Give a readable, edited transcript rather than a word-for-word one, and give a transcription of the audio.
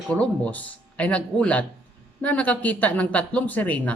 Columbus ay nag-ulat na nakakita ng tatlong sirena.